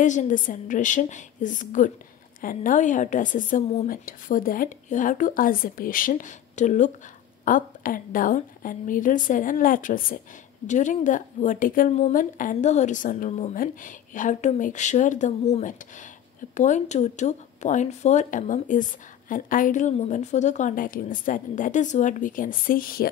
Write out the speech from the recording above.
In the centration is good. And now you have to assess the movement. For that, you have to ask the patient to look up and down and medial side and lateral side. During the vertical movement and the horizontal movement, you have to make sure the movement 0.2 to 0.4 mm is an ideal movement for the contact lens. That is what we can see here.